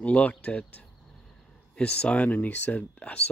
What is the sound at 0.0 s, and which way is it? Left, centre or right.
Speech, left.